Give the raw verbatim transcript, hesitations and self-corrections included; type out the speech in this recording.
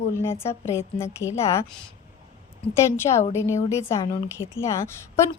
बोलण्याचा प्रयत्न केला, त्यांच्या आवडीनिवडी जाणून घेतल्या, पण.